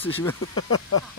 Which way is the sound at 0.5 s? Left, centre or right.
Left.